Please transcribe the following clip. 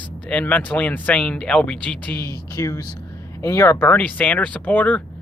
And mentally insane LGBTQs, and you're a Bernie Sanders supporter?